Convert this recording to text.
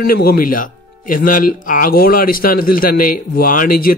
മുഖമില്ല. എന്നാൽ ആഗോള അടിസ്ഥാനത്തിൽ തന്നെ വാണിജ്യ.